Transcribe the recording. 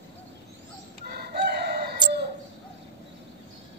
(no speech)